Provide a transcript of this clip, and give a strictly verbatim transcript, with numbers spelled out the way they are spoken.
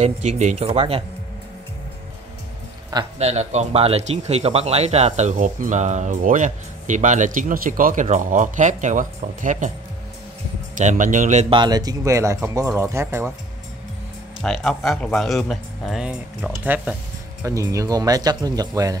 Em chuyển điện cho các bác nha. À, đây là con ba không chín khi các bác lấy ra từ hộp mà gỗ nha, thì ba không chín nó sẽ có cái rọ thép nha các bác, rọ thép nha. Để mà nhân lên ba không chín vê lại không có rọ thép đây các bác. Đấy, ốc ác là vàng ươm này. Đấy, rọ thép này, có nhìn những con máy chất nó Nhật về này.